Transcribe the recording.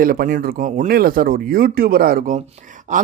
பண்ணிட்டு இருக்கோம். ஒன்றும் இல்லை சார், ஒரு யூடியூபராக இருக்கும்.